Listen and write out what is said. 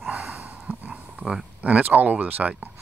And it's all over the site.